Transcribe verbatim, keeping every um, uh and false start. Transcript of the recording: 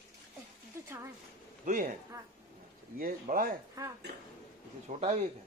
दो है। दो ही हैं? हाँ। ये बड़ा है? हाँ। इसे छोटा भी एक है?